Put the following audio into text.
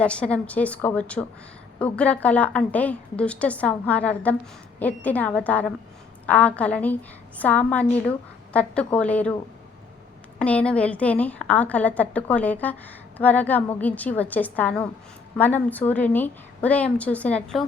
దర్శనం చేసుకోవచ్చు. ఉగ్రకళ అంటే దుష్ట సంహారార్థం ఎత్తిన అవతారం. ఆ కళని సామాన్యులు తట్టుకోలేరు. నేను వెళ్తేనే ఆ కళ తట్టుకోలేక త్వరగా ముగించి వచ్చేస్తాను. మనం సూర్యుని ఉదయం చూసినట్లు.